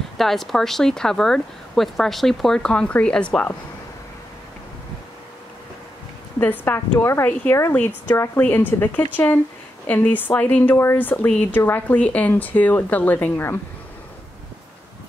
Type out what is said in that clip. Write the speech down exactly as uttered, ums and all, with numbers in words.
that is partially covered with freshly poured concrete as well. This back door right here leads directly into the kitchen, and these sliding doors lead directly into the living room.